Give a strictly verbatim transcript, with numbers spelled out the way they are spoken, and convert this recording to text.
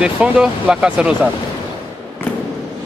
De fondo, la Casa Rosada.